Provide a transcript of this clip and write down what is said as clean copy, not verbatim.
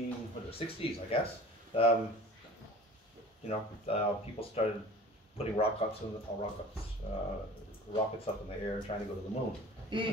1960s, I guess, people started putting rockets up in the air and trying to go to the moon.